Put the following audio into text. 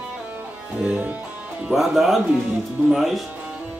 Guardado e tudo mais.